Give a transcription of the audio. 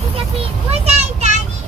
What's that, Daddy?